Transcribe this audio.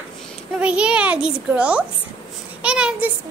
And over here I have these girls, and I have this